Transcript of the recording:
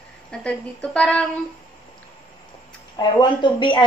Ang tag dito, parang I want to be a